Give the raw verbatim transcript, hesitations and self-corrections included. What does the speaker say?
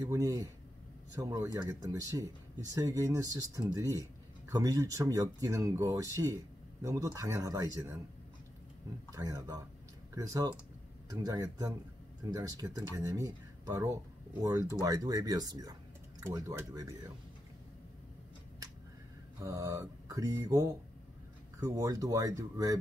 이분이 처음으로 이야기했던 것이 이 세계에 있는 시스템들이 거미줄처럼 엮이는 것이 너무도 당연하다, 이제는. 음, 당연하다. 그래서 등장했던 등장시켰던 개념이 바로 월드 와이드 웹이었습니다. 월드 와이드 웹이에요. 어, 그리고 그 월드 와이드 웹.